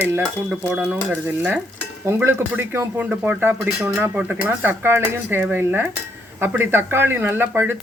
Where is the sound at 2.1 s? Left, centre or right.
Right; by 4.7 s centre.